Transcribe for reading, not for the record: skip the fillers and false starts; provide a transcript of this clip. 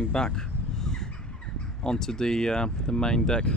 Back onto the main deck.